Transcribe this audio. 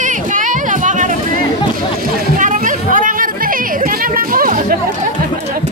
Kae sama karepe. Karepe ora ngerti, sana mlaku.